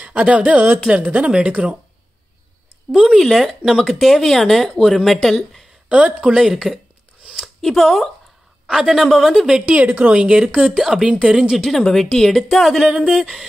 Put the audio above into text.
அதாவது ஏர்த்லேருந்து தான் நம்ம எடுக்கிறோம். பூமியில் நமக்கு தேவையான ஒரு மெட்டல் ஏர்த்குள்ளே இருக்குது. இப்போது அதை நம்ம வந்து வெட்டி எடுக்கிறோம். இங்கே இருக்குது அப்படின்னு தெரிஞ்சுட்டு நம்ம வெட்டி எடுத்து அதிலிருந்து